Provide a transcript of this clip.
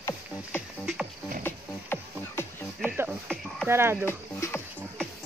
Dito, oh. Sarado.